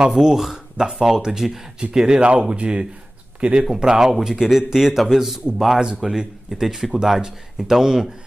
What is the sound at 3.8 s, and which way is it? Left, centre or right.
A man's voice, centre.